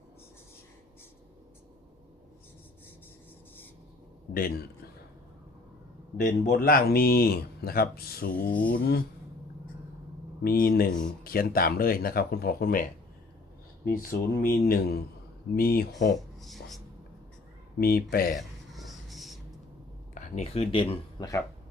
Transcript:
เด่นบนล่างมีนะครับ0มี1เขียนตามเลยนะครับ คุณพ่อคุณแม่ มี0มี1มี6มี8นี่คือเด่นนะครับ